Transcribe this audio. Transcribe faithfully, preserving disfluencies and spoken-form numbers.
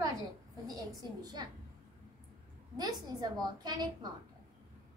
Project for the exhibition. This is a volcanic mountain.